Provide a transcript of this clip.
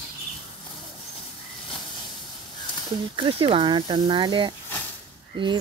പുൽകൃഷി വേണം കേട്ടോ, എന്നാലേ ഈ.